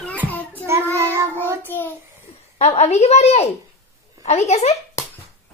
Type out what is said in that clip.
अब अभी की बारी आई। अभी कैसे?